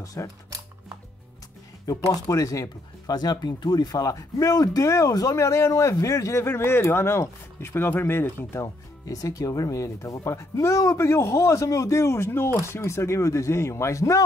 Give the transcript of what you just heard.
Certo? Eu posso, por exemplo, fazer uma pintura e falar: meu Deus, Homem-Aranha não é verde, ele é vermelho. Ah, não, deixa eu pegar o vermelho aqui então. Esse aqui é o vermelho, então eu vou pegar. Não, eu peguei o rosa, meu Deus, nossa, eu estraguei meu desenho, mas não!